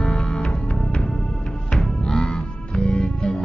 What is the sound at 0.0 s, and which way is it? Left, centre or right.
Music, centre.